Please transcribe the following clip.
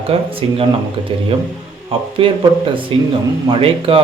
சிங்கம் நமக்கு தெரியும். அப்பேற்பட்ட சிங்கம் மழைக்கால.